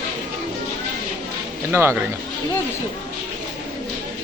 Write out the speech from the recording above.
என்ன வாங்குறீங்க?